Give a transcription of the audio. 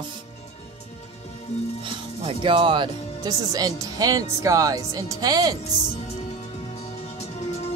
Oh my god. This is intense, guys. Intense!